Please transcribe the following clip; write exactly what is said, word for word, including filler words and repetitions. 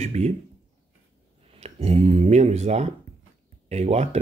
B menos A é igual a três.